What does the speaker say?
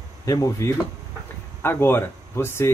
Removido. Agora, você